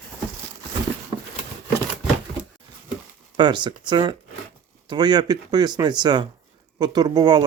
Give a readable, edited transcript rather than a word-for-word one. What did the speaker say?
Персик, це твоя підписниця потурбувала.